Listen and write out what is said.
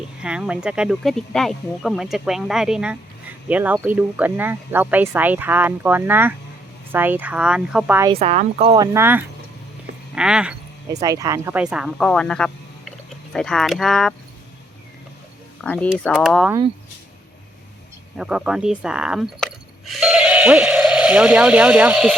หางเหมือนจะกระดุกกระดิกได้ หูก็เหมือนจะแกว่งได้ด้วยนะ เดี๋ยวเราไปดูก่อนนะ เราไปใส่ถ่านก่อนนะ ใส่ถ่านเข้าไปสามก้อนนะ อ่ะ ไปใส่ถ่านเข้าไปสามก้อนนะครับ ใส่ถ่านครับ ก้อนที่สอง แล้วก็ก้อนที่สาม เฮ้ย เดี๋ยวเดี๋ยวเดี๋ยวเดี๋ยวปิด